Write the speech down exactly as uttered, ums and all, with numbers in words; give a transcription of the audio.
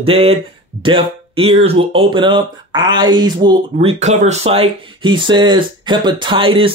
Dead, deaf ears will open up, eyes will recover sight. He says hepatitis.